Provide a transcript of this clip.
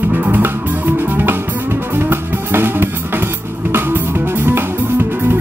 (no speech)